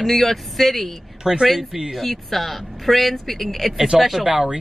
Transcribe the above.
New York City. Prince Street Pizza. Prince Pizza. It's off the Bowery.